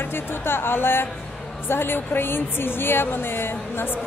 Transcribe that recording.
Тут, але взагалі українці є, вони нас.